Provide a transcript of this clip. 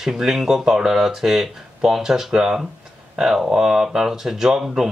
শিবলিঙ্গ পাউডার আছে 50 গ্রাম, আপনার হচ্ছে জবডুম।